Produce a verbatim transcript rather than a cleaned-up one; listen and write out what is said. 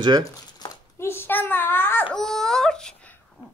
Nişan al, uç.